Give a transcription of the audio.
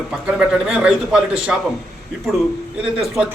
పక్కన పెట్టడమే రైతు పాలిట శాపం. ఇప్పుడు ఏదైతే స్వచ్ఛ